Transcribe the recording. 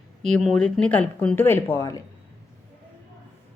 ఈ మూడింటిని కలుపుకుంటూ వెళ్ళిపోవాలి.